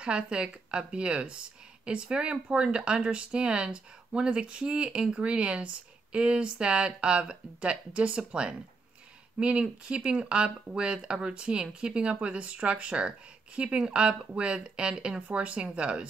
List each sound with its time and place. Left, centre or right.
0.0 s speech: right